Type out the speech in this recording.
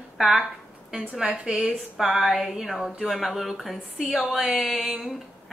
Back into my face by, you know, doing my little concealing.